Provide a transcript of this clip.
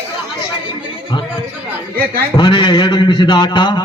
ಕೊನೆಯ 2 ನಿಮಿಷದ ಆಟ.